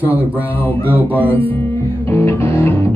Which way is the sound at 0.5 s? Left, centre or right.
Left.